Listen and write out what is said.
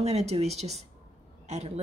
I'm going to do is just add a little.